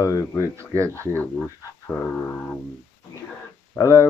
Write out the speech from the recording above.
A bit sketchy at this time of the morning. Hello.